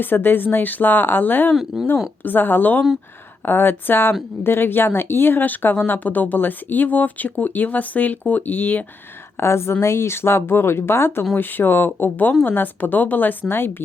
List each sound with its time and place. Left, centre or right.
0.0 s speech: left
1.7 s a woman's voice: centre
2.2 s speech: left
9.4 s speech: left
12.3 s speech: left